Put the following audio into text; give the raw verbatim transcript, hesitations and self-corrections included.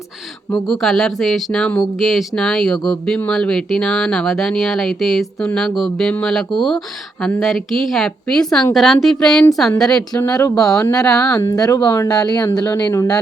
ముగ్గు కలర్స్ వేసిన, ముగ్గు వేసిన, ఇక గొబ్బెమ్మలు పెట్టిన, నవధాన్యాలు అయితే వేస్తున్నా గొబ్బెమ్మలకు. అందరికీ హ్యాపీ సంక్రాంతి ఫ్రెండ్స్. అందరు ఎట్లున్నారు? బాగున్నారా? అందరూ బాగుండాలి, అందులో నేను ఉండాలి.